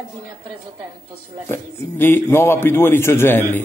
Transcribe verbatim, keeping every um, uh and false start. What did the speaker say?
Ha preso tempo sulla crisi. Lì, nuova P due Licio Gelli.